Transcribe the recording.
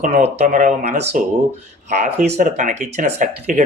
ఉత్తమరావు మనసు ఆఫీసర్ తనకిచ్చిన సర్టిఫికెట్.